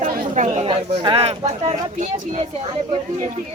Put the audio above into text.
10,000 ரூபாய் PF ESI.